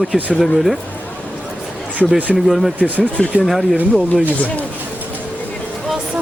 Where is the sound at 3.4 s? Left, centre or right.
Centre.